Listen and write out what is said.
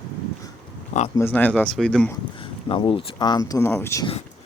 А ми з нею зараз вийдемо на вулицю Антоновича.